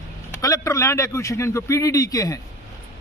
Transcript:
Collector land acquisition जो PDD के हैं।